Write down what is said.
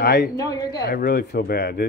No, you're good. I really feel bad.